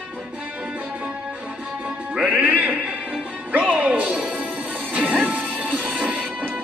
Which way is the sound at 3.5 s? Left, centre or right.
Right.